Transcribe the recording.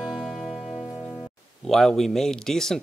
While we made decent